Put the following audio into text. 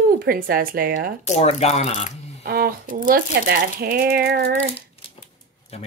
Princess Leia. Organa. Oh, look at that hair.